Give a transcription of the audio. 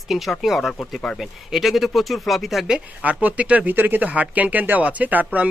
Screenshot নিয়ে order করতে পারবেন। এটা কিন্তু প্রচুর ফ্লপি থাকবে, আর প্রত্যেকটার ভিতরে কিন্তু hard can can দেওয়া আছে। তারপর আমি